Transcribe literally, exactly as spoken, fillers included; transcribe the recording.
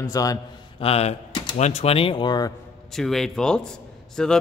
On uh, one twenty or two eight volts. So there'll